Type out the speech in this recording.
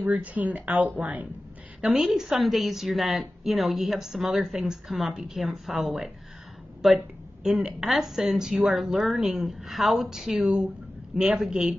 Routine outline. Now, maybe some days you're not, you have some other things come up, you can't follow it. But in essence, you are learning how to navigate.